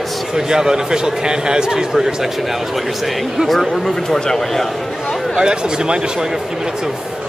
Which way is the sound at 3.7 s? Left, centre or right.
Centre.